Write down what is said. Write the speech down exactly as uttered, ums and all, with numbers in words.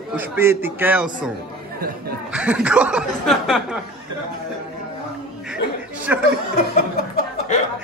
Os Pete Kelson.